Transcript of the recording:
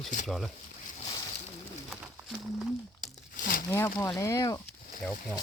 สุดยอดเลย พอแล้วพอแล้ว แถวพี่น้อง